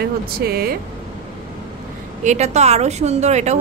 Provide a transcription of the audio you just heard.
হচ্ছে এটা তো আরো সুন্দর, এটাও।